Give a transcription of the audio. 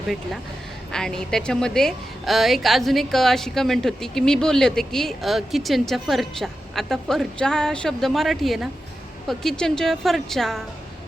भेटला. आणि त्याच्यामध्ये एक अजून एक अशी कमेंट होती की मी बोलले होते की किचनच्या फरच्या. आता फरच्या हा शब्द मराठी आहे ना, किचनच्या फरच्या.